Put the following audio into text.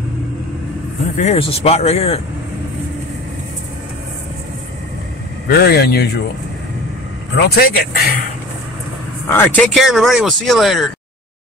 Look, here's a spot right here. Very unusual. But I'll take it. All right, take care, everybody. We'll see you later.